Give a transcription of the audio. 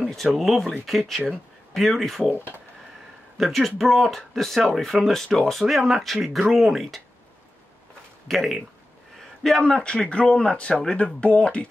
It's a lovely kitchen, beautiful. They've just brought the celery from the store, so they haven't actually grown it. Get in. They haven't actually grown that celery, they've bought it.